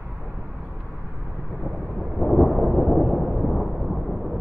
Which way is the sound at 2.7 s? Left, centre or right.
Centre.